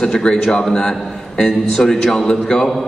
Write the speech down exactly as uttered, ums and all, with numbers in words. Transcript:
Such a great job in that, and so did John Lithgow.